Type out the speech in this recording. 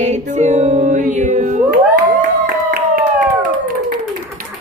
To you.